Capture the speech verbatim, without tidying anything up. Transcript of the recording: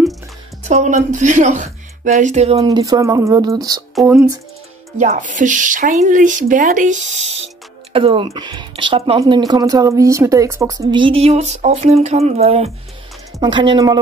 Zwei Abonnenten fehlen noch, werde ich deren die voll machen würde. Und ja, wahrscheinlich werde ich, also schreibt mal unten in die Kommentare, wie ich mit der Xbox Videos aufnehmen kann, weil man kann ja normalerweise